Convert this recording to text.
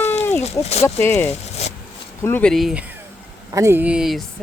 이거 꼭 그 같아. 블루베리. 아니.